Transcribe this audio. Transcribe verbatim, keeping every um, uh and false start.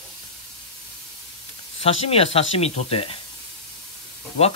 刺身は刺身とて、わか